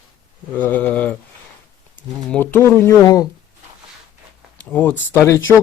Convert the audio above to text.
Мотор у нього. От, старичок.